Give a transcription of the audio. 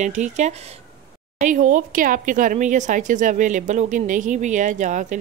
हैं, ठीक है। I hope कि आपके घर में ये सारी चीज़ें अवेलेबल होगी, नहीं भी है जाके।